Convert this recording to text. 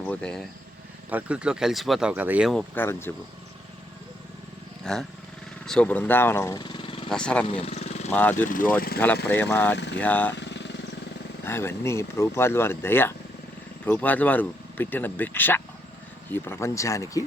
పోతే ప్రకృతిలో కలిసిపోతావు కదా, ఏం ఉపకారం చెప్పు. సో బృందావనం రసరమ్యం, మాధుర్యోజ్వల ప్రేమాఢ్య, ఇవన్నీ ప్రభుపాదుల వారి దయ, ప్రభుపాదుల వారు పెట్టిన భిక్ష ఈ ప్రపంచానికి.